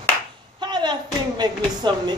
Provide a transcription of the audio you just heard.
How that thing make me something to